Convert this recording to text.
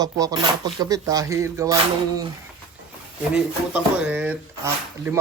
Pa po ako nakapagkabit dahil gawa nung iniikutan ko eh, lima.